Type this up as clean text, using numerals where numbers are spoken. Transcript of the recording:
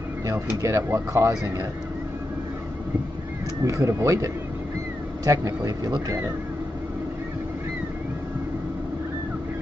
You know, if we get at what causing it, we could avoid it, technically, if you look at it.